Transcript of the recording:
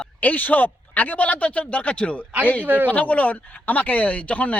এইসব আগে বলার তো দরকার ছিল। এই আগে কিভাবে কথাগুলো আমাকে যখন।